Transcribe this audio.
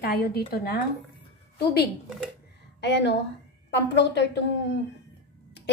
Tayo dito ng tubig. Ayan o, pang-floater tong.